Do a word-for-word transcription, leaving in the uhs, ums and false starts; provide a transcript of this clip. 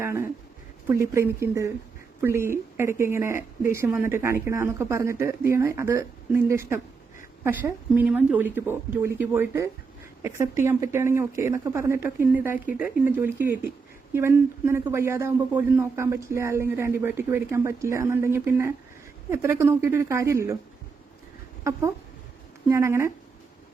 ആണ്, പുള്ളി പ്രേമിക്കുന്നുണ്ട്, പുള്ളി ഇടയ്ക്ക് ഇങ്ങനെ ദേഷ്യം വന്നിട്ട് കാണിക്കണമെന്നൊക്കെ പറഞ്ഞിട്ട് ഇത് ചെയ്യണ, അത് നിന്റെ ഇഷ്ടം. പക്ഷെ മിനിമം ജോലിക്ക് പോ, ജോലിക്ക് പോയിട്ട് അക്സെപ്റ്റ് ചെയ്യാൻ പറ്റുകയാണെങ്കിൽ ഓക്കെ എന്നൊക്കെ പറഞ്ഞിട്ടൊക്കെ ഇന്ന ഇതാക്കിയിട്ട് ഇന്ന ജോലിക്ക് കയറ്റി. ഈവൻ നിനക്ക് വയ്യാതാവുമ്പോൾ പോലും നോക്കാൻ പറ്റില്ല, അല്ലെങ്കിൽ ഒരു ആൻറ്റിബയോട്ടിക് മേടിക്കാൻ പറ്റില്ല എന്നുണ്ടെങ്കിൽ പിന്നെ എത്രയൊക്കെ നോക്കിയിട്ടൊരു കാര്യമില്ലല്ലോ. അപ്പോൾ ഞാനങ്ങനെ.